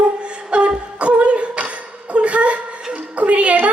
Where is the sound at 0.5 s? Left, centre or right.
Right.